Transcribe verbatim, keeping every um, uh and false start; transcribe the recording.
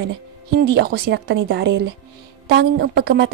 Hindi ako sinaktan ni Daryl. Tanging ang pagkamatay.